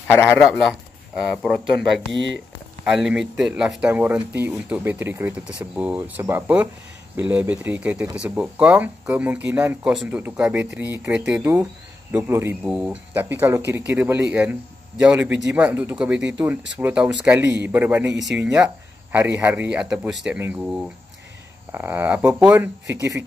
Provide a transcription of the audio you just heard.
Harap-haraplah Proton bagi unlimited lifetime warranty untuk bateri kereta tersebut. Sebab apa? Bila bateri kereta tersebut kong, kemungkinan kos untuk tukar bateri kereta tu 20,000. Tapi kalau kira-kira balik kan, jauh lebih jimat untuk tukar bateri tu 10 tahun sekali berbanding isi minyak hari-hari ataupun setiap minggu. Apa pun, fikir-fikir.